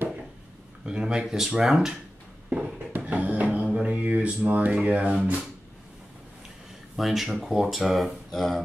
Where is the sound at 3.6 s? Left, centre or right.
Centre.